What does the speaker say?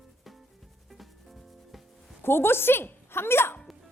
고고싱 합니다!